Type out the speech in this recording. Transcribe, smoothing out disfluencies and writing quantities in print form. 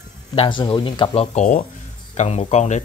Đang sở hữu những cặp loa cổ, cần một con để.